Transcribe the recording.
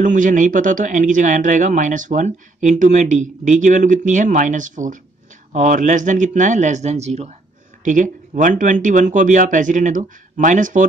मुझे नहीं पता तो एन की जगह एन रहेगा, -1 इंटू में डी, डी की वैल्यू कितनी है -4 और लेस देन कितना है, लेस देन 0 है, ठीक है। 121 को अभी आप ऐसे रहने दो, -4।